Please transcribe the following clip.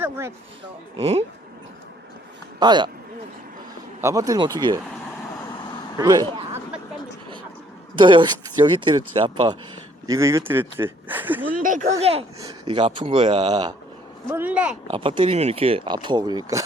했어. 응? 아야. 아빠 때리면 어떻게 해? 왜? 아니, 아빠 때문에. 너 여기 때렸지, 아빠. 이거 때렸지. 뭔데 그게? 이거 아픈 거야. 뭔데? 아빠 때리면 이렇게 아파, 그러니까.